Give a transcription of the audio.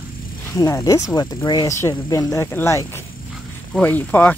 Now this is what the grass should have been looking like where you park.